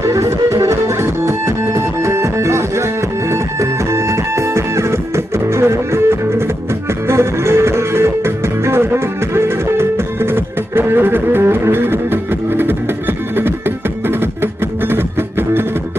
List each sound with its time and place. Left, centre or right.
0.0 s music: right